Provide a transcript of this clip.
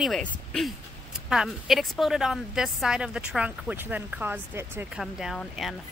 Anyways, it exploded on this side of the trunk, which then caused it to come down and